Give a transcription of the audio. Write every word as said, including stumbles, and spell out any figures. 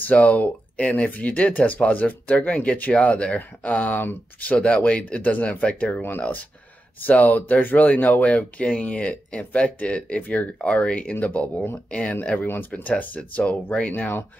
So, and if you did test positive, they're going to get you out of there. Um, so that way it doesn't affect everyone else. So there's really no way of getting it infected if you're already in the bubble and everyone's been tested. So right now,